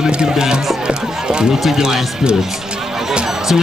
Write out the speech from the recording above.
Dance will take the last pose. So.